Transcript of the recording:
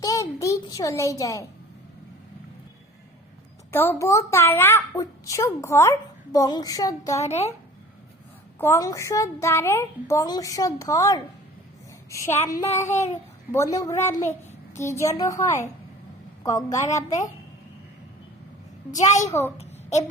দিন চলে যায়। তবু তারা উচ্চ ঘর বংশধরে কংসদ্বারের বংশধর। শ্যামনাহের বনগ্রামে কি যেন হয় গঙ্গারামে। যাই হোক।